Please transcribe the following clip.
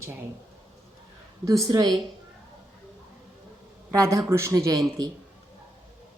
आहे. दुसरं आहे राधाकृष्ण जयंती.